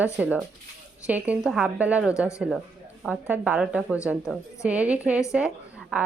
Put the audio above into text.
ছিল, সে কিন্তু হাফ বেলা রোজা ছিল, অর্থাৎ 12টা পর্যন্ত সেহরি খেয়েছে। আর।